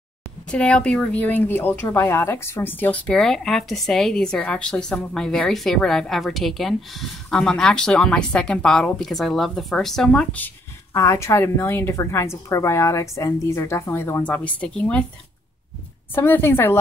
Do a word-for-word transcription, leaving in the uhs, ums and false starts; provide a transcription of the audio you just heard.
Today I'll be reviewing the Ultrabiotics from Steel Spirit. I have to say these are actually some of my very favorite I've ever taken. Um, I'm actually on my second bottle because I love the first so much. Uh, I tried a million different kinds of probiotics and these are definitely the ones I'll be sticking with. Some of the things I love